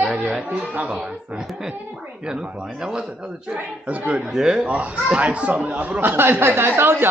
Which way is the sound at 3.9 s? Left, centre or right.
Right.